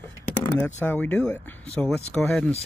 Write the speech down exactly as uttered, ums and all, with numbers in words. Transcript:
And that's how we do it. So let's go ahead and see.